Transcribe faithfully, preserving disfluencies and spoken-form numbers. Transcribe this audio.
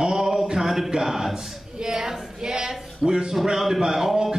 All kind of gods. Yes, yes. We are surrounded by all